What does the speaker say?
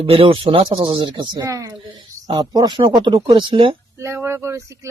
বেড়ে উঠছো না চাচা চাচির কাছে? হ্যাঁ। পড়াশোনা কতটুকু করেছিলে? লেখাপড়া করেছি।